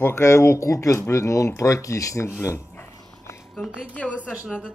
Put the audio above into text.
Пока его купят, блин, он прокиснет, блин. В том-то и дело, Саша, надо.